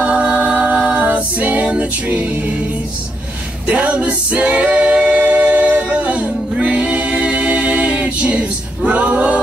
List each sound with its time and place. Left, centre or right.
0.0 s a capella: right
1.7 s music: right
3.6 s a capella: right